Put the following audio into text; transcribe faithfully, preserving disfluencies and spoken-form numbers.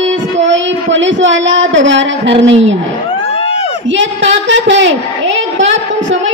कोई पुलिस वाला दोबारा घर नहीं आए। ये ताकत है। एक बात तुम समझ।